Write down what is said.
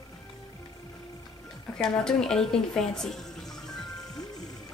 Okay, I'm not doing anything fancy.